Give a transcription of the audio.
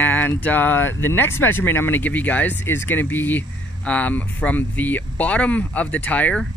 And the next measurement I'm going to give you guys is going to be from the bottom of the tire.